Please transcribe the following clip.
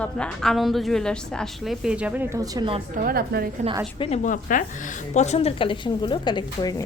আপনার আনন্দ জুয়েলার্সে আসলে পেয়ে যাবেন। এটা হচ্ছে নর্থ টাওয়ার। আপনারা এখানে আসবেন এবং আপনার পছন্দের কালেকশনগুলো কালেক্ট করে নেবেন।